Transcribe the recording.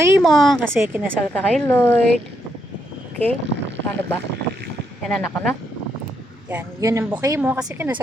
Mo kasi kinasal ka kay Lord. Okay? Paano ba? Yan, anak ko, no? Yan. Yun ang bouquet mo kasi kinasal.